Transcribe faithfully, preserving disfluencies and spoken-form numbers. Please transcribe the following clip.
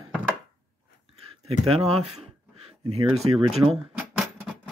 Take that off, and here's the original.